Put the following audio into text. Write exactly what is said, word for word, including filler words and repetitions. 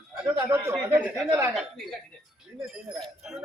అదొద్దు, అదొద్దు, అదొద్దు, దీన్నే రాయాలి. దీన్నే దీన్నే రాయాలి.